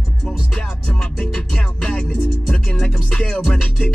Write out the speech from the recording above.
Won't stop till my bank account magnets. Looking like I'm still running.